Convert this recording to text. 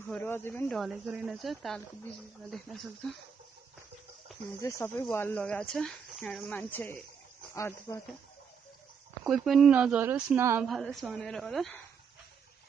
रुखहरू अझै पनि ढलेको रहेनछ, तालको बिच बिचमा देख्न सक्छौँ। यहाँ चाहिँ सबै वाल लगाएको छ, यहाँ मान्छे अथवा कोही पनि नझरोस् नआफालोस् भनेर होला।